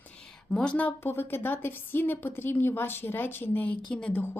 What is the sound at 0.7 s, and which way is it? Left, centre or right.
A woman's voice, left.